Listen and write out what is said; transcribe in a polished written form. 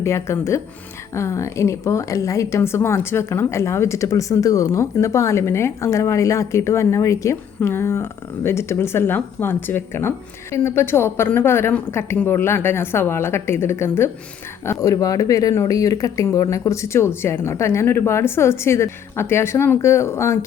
റെഡിയാക്കുന്നത്. ഇനിയിപ്പോൾ എല്ലാ ഐറ്റംസും വാങ്ങിച്ച് വെക്കണം. എല്ലാ വെജിറ്റബിൾസും തീർന്നു. ഇന്ന് പാലിമിനെ അംഗനവാടിയിലാക്കിയിട്ട് വന്ന വഴിക്ക് വെജിറ്റബിൾസ് എല്ലാം വാങ്ങിച്ച് വെക്കണം. ഇന്നിപ്പോൾ ചോപ്പറിന് പകരം കട്ടിംഗ് ബോർഡിലാണ് ഞാൻ സവാള കട്ട് ചെയ്തെടുക്കുന്നത്. ഒരുപാട് പേര് എന്നോട് ഈ ഒരു കട്ടിംഗ് ബോർഡിനെ കുറിച്ച് ചോദിച്ചായിരുന്നു കേട്ടോ. ഞാൻ ഒരുപാട് സെർച്ച് ചെയ്ത് അത്യാവശ്യം നമുക്ക് വാങ്ങിക്കാൻ.